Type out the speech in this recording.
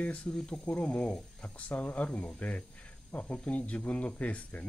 するところもたくさんあるので、本当に自分のペースでね。